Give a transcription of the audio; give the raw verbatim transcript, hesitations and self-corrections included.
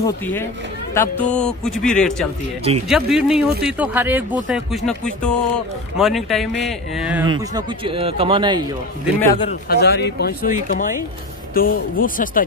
होती है तब तो कुछ भी रेट चलती है, जब भीड़ नहीं होती तो हर एक बोलता है कुछ ना कुछ तो मॉर्निंग टाइम में कुछ ना कुछ कमाना ही हो। दिन में अगर हजार ही पाँच सौ ही कमाए तो वो सस्ता।